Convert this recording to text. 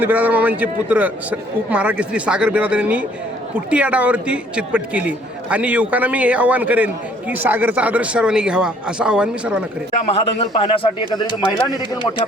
बिरादर मामांचे पुत्र उपमहाराष्ट्र सागर बिरादर यांनी पुट्टी या डावावरती चितपट केली आणि युवकांना मी हे आवाहन करेन की सागरचा आदर्श सर्वांनी घ्यावा, असं आवाहन मी सर्वांना करेन. त्या महादंगल पाहण्यासाठी एकंदरीत महिलांनी देखील मोठ्या